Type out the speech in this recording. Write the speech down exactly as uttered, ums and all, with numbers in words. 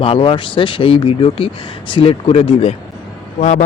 ভালো আসছে সেই ভিডিওটি সিলেক্ট করে দিবে। আবার।